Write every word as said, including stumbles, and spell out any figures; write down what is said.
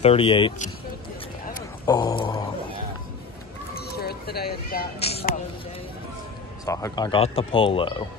thirty-eight. Oh. Shirt that I had gotten the other day. So I got the polo.